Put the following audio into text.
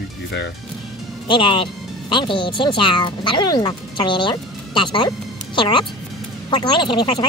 There. Graveyard, Phanpy, Chinchou, Varoom, Charmeleon, Dachsbun, Camerupt, Pork Loin is going to be first.